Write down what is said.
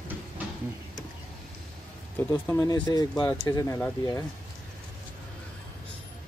तो दोस्तों मैंने इसे एक बार अच्छे से नहला दिया है।